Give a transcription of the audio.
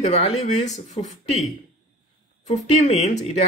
The value is 50. 50 means it